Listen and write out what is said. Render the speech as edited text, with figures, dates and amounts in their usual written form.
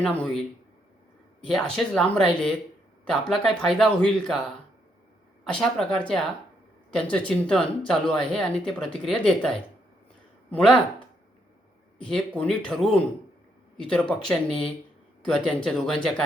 होईल? हे असेच लांब राहिलेत तर आपला काय फायदा होईल का? अशा प्रकारच्या त्यांचं चिंतन चालू आहे आणि ते प्रतिक्रिया देत आहेत. मुळात हे कोणी ठरवून इतर पक्षांनी किंवा त्यांच्या दोघांच्या.